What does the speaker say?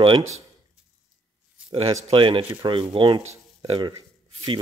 Joint that has play in it, you probably won't ever feel.